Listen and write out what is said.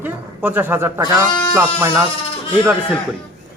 50,000 টাকা plus minus এইভাবে sell করি।